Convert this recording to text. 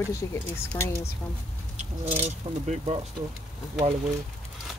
Where did you get these screens from? From the big box store, Wiley Web.